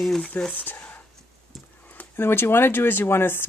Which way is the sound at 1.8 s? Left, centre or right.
Left.